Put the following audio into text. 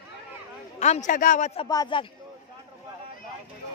आमच्या गावाचा बाजार.